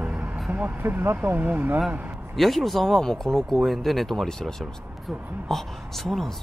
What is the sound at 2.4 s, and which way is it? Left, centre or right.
Speech, centre.